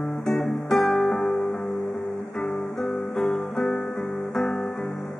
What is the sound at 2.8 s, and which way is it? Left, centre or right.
Guitar, centre.